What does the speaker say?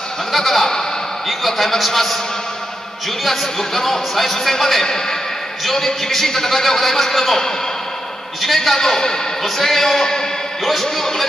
7日からリーグが開幕します。12月4日の最終戦まで非常に厳しい戦いではございますけれども、1年間のご声援をよろしくお願い。